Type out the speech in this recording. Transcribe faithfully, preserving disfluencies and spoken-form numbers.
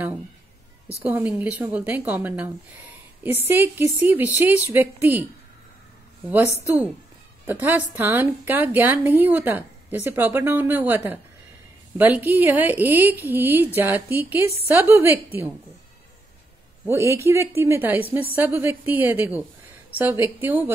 Noun, इसको हम English में बोलते हैं कॉमन नाउन। इससे किसी विशेष व्यक्ति, वस्तु तथा स्थान का ज्ञान नहीं होता, जैसे प्रॉपर नाउन में हुआ था, बल्कि यह एक ही जाति के सब व्यक्तियों को, वो एक ही व्यक्ति में था, इसमें सब व्यक्ति है, देखो सब व्यक्तियों।